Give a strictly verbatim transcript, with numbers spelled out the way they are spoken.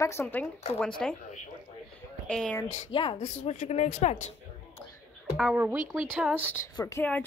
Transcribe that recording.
Expect something for Wednesday. And yeah, this is what you're gonna expect. Our weekly test for K I.